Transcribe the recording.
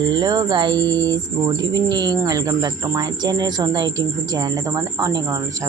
Hello guys, good evening, welcome back to my channel Sandhya eating food চ্যানেলে তোমাদের অনেক অনেক।